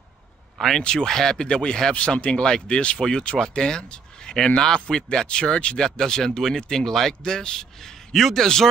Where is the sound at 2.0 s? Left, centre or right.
Left.